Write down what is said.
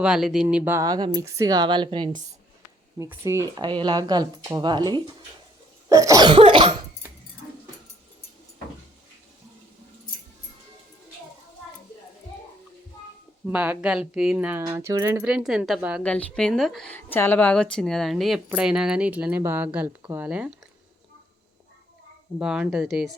దీన్ని బాగా మిక్సీ కావాలి ఫ్రెండ్స్. మిక్సీ అయ్యేలాగా కలుపుకోవాలి. బాగా కలిపిన చూడండి ఫ్రెండ్స్, ఎంత బాగా కలిసిపోయిందో, చాలా బాగా వచ్చింది కదండి. ఎప్పుడైనా కానీ ఇట్లనే బాగా కలుపుకోవాలి, బాగుంటుంది టేస్ట్.